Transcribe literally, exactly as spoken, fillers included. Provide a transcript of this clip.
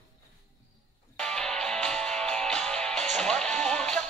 Suatu.